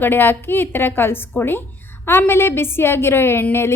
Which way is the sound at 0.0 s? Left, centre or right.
Left.